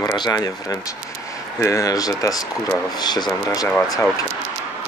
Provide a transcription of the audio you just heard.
Zamrażanie wręcz, że ta skóra się zamrażała całkiem.